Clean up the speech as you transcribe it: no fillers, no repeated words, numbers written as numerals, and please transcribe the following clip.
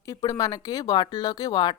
ఇప్పుడు మనకి బాటిల్లోకి వాటర్.